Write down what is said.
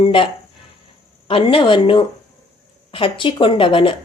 ಅನ್ನವನ್ನು ಹಚ್ಚಿಕೊಂಡವನ.